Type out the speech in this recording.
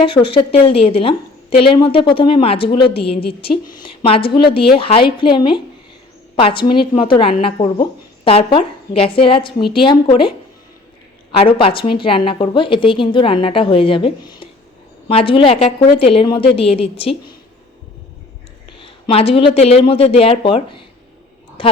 সর্ষের তেল দিয়ে দিলাম। তেলের মধ্যে প্রথমে মাছগুলো দিয়ে দিচ্ছি। মাছগুলো দিয়ে হাই ফ্লেমে 5 মিনিট মতো রান্না করব। তারপর গ্যাসের আঁচ মিডিয়াম করে আরও 5 মিনিট রান্না করব। এতেই কিন্তু রান্নাটা হয়ে যাবে। মাছগুলো এক এক করে তেলের মধ্যে দিয়ে দিচ্ছি। মাছগুলো তেলের মধ্যে দেওয়ার পর।